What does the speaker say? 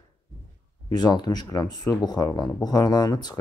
160 qram su buxarlanıb. Buxarlanıb çıxır.